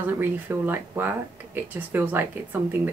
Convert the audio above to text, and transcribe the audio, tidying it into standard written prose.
Doesn't really feel like work. It just feels like it's something that